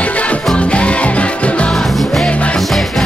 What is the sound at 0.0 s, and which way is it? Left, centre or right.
Music, left.